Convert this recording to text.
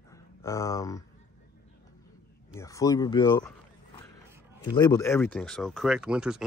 Yeah, fully rebuilt. He labeled everything, so correct Winters